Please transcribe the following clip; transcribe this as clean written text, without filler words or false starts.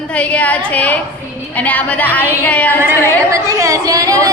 થઈ ગયા છે અને આ બધા આવી ગયા છે. પતી ગયા છે.